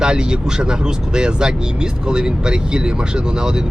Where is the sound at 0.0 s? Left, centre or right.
Centre.